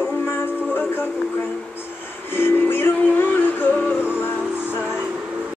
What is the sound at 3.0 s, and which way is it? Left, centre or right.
Music, left.